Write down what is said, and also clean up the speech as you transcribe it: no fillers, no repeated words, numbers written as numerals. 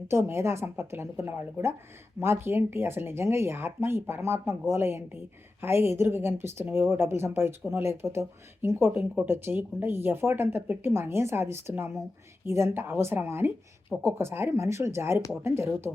ఎంతో మేధా సంపత్తులు అనుకున్న వాళ్ళు కూడా మాకేంటి అసలు నిజంగా ఈ ఆత్మ, ఈ పరమాత్మ గోల ఏంటి, హాయిగా ఎదురుగా కనిపిస్తున్నవేవో డబ్బులు సంపాదించుకునో లేకపోతే ఇంకోటి ఇంకోటి చేయకుండా ఈ ఎఫర్ట్ అంతా పెట్టి మనం ఏం సాధిస్తున్నాము, ఇదంతా అవసరమా అని ఒక్కొక్కసారి మనుషులు జారిపోవటం జరుగుతూ.